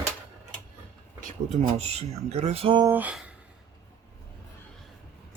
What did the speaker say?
키보드 마우스 연결해서.